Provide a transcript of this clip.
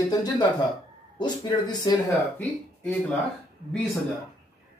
चेतन जिंदा था, उस पीरियड की सेल है आपकी 1,20,000।